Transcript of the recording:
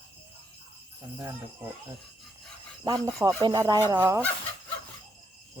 ทางด้านตะขอครับ ด้ามตะขอเป็นอะไรหรอ?